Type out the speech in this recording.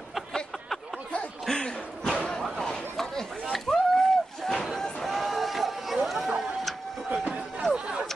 Okay.